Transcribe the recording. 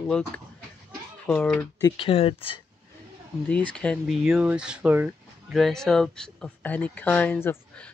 Look for the kids. These can be used for dress ups of any kinds of.